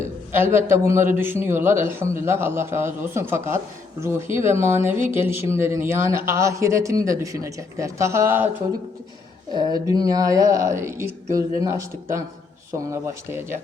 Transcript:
Elbette bunları düşünüyorlar. Elhamdülillah, Allah razı olsun. Fakat ruhi ve manevi gelişimlerini, yani ahiretini de düşünecekler. Daha çocuk dünyaya ilk gözlerini açtıktan sonra başlayacak.